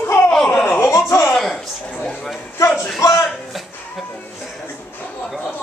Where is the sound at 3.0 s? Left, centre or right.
Left.